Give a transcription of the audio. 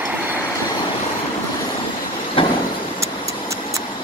(no speech)